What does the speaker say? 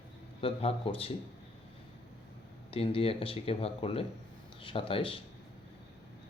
অর্থাৎ ভাগ করছি, 3 দিয়ে 81কে ভাগ করলে 27।